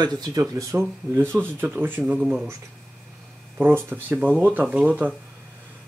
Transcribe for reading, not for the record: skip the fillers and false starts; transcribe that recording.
Кстати, цветет в лесу. В лесу цветет очень много морошки. Просто все болота, болота.